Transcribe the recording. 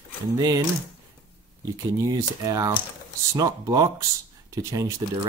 And then you can use our Snot Blox to change the direction.